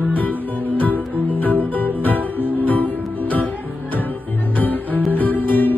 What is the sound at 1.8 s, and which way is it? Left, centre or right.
Music, left.